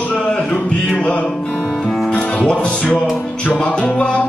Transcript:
Любила. Вот все, что могу вам.